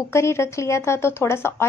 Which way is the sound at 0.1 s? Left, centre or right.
Left.